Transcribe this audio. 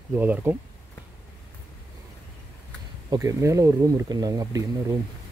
இதுவாக தான் இருக்கும். ஓகே, மேலே ஒரு ரூம் இருக்குன்னாங்க. அப்படி என்ன ரூம்?